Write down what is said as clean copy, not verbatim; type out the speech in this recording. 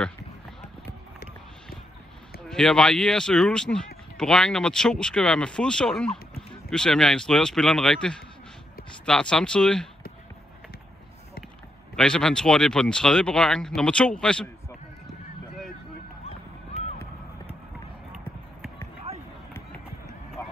Her varieres øvelsen. Berøring nummer 2 skal være med fodsålen. Vi ser, om jeg instruerer spillerne rigtigt. Start samtidig. Recep, han tror, det er på den tredje berøring. Nummer 2, Recep.